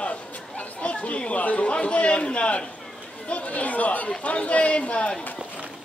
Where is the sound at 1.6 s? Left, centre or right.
Left.